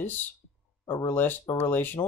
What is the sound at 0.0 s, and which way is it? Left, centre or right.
Speech, left.